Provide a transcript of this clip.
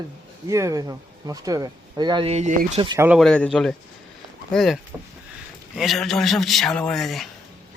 ইয়ে হবে, সব নষ্ট হবে। ওই আর এই যে সব শ্যাওলা পড়ে গেছে জলে, ঠিক আছে? এইসব জলে সব শ্যাওলা পড়ে গেছে।